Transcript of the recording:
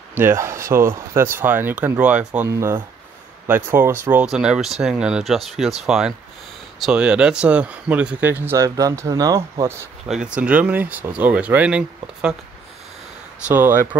Yeah, so that's fine. You can drive on like forest roads and everything, and it just feels fine. So yeah, that's modifications I've done till now, but like it's in Germany, so it's always raining. What the fuck? So I